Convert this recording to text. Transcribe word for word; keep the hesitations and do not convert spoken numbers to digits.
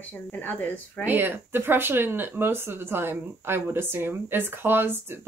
Than others, right? Yeah. Depression, most of the time, I would assume, is caused